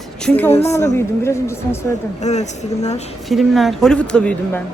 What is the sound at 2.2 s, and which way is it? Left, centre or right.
Speech, left.